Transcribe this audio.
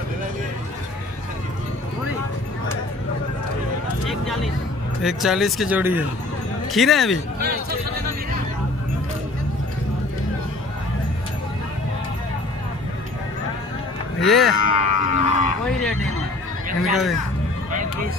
1.40 की जोड़ी है। खीरे हैं अभी। ये वही रेट है इनका भी।